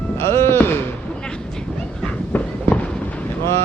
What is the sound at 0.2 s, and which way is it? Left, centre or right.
Speech, left.